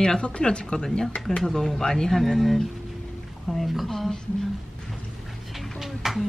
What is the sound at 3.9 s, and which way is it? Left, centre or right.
Speech, centre.